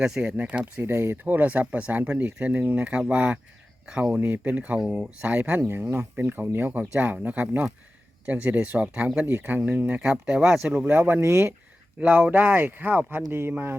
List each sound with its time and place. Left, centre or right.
0.2 s speech: right
0.6 s speech: right; by 10.7 s centre
10.7 s speech: right